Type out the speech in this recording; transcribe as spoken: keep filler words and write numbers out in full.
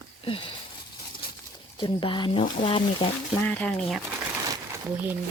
จนบานเนาะวานนี่ก็มาทางนี้ครับ บ่เห็น.